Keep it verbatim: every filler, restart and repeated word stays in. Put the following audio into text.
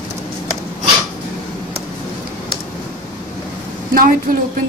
Now it will open.